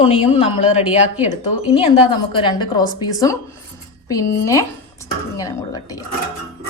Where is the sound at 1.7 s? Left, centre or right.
Centre.